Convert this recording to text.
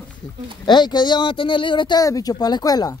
Ey, ¿qué día van a tener libre ustedes, bicho, para la escuela?